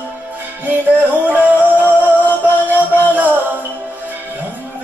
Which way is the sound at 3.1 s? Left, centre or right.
Right.